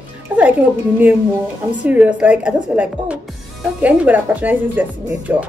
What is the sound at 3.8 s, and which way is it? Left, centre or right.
Speech, centre.